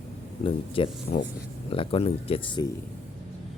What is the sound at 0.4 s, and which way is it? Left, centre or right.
Speech, left.